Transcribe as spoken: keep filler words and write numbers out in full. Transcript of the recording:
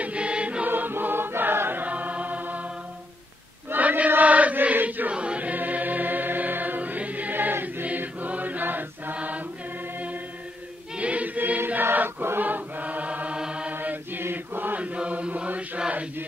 N'umugara bane bazicyure w'ingenzi kunasangwe igitsina kobwa gikunda umushagi.